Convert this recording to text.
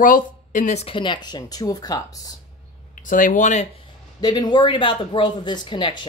Growth in this connection, Two of Cups. So they've been worried about the growth of this connection.